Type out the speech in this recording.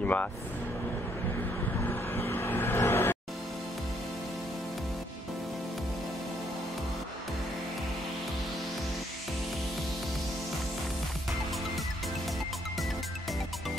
います。